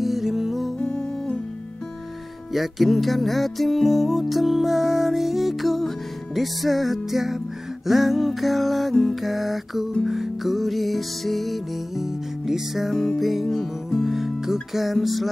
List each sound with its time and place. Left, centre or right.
0.0 s music: centre
0.7 s music: centre
2.5 s music: centre
14.1 s music: centre